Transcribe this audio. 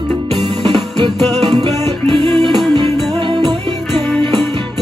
เมื่อเธอแบบนี้ก็ไม่น่าไว้ใจ